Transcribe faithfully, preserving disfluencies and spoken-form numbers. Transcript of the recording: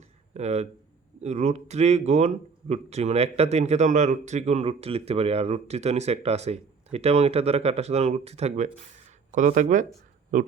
Root three গুণ root three, মানে একটা তিনকে তো আমরা রুট থ্রি গুণ রুট থ্রি লিখতে পারি, আর রুট থ্রি তো নিচে একটা আছেই। এটা এবং এটা দ্বারা কাটা, সুতরাং রুট থ্রি থাকবে। কত থাকবে? রুট।